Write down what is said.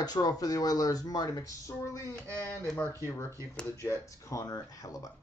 Retro for the Oilers, Marty McSorley, and a marquee rookie for the Jets, Connor Hellebuyck.